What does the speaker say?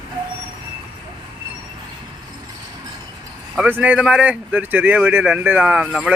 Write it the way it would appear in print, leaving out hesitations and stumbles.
അപ്പോൾ സ്നേഹിതന്മാരെ, ഇതൊരു ചെറിയ വീഡിയോ. രണ്ട് നമ്മൾ.